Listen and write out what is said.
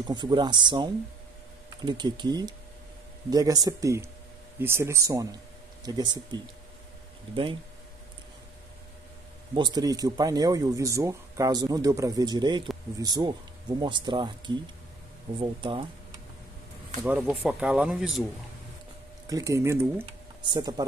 Configuração, clique aqui, DHCP e seleciona DHCP, tudo bem? Mostrei aqui o painel e o visor, caso não deu para ver direito o visor, vou mostrar aqui, vou voltar. Agora vou focar lá no visor. Cliquei em menu, seta para